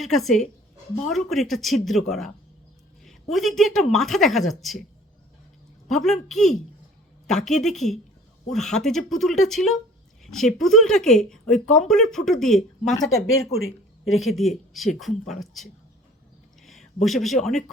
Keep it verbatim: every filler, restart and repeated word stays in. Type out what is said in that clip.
কাছে বড় করে একটা ছিদ্র করা, ওই দিক দিয়ে একটা মাথা দেখা যাচ্ছে। ভাবলাম কি, তাকিয়ে দেখি ওর হাতে যে পুতুলটা ছিল সেই পুতুলটাকে ওই কম্বলের ফুটো দিয়ে মাথাটা বের করে রেখে দিয়ে সে ঘুম পাড়াচ্ছে। বসে বসে অনেক।